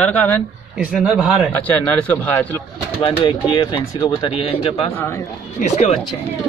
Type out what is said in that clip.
नर का बहन? इससे नर बाहर है। अच्छा, नर इसका बाहर है। चलो बहन, तो एक ये फैंसी कबूतर ये है इनके पास। हाँ, इसके बच्चे हैं।